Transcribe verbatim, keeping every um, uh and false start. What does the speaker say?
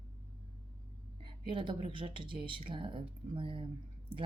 Wiele dobrych rzeczy dzieje się dla, dla